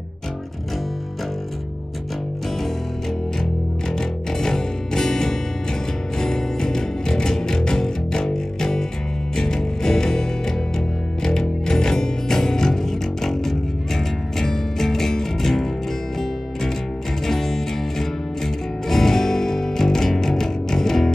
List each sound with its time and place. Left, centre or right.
3.9 s music: left
11.2 s music: left
17.3 s music: centre